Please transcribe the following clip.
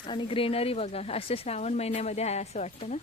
आणि ग्रीनरी बघा, असे श्रावण महिन्यामध्ये आहे असं वाटतं ना.